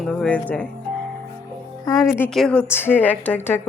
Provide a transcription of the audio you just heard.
হয়ে যায়। আর এদিকে হচ্ছে একটা একটা।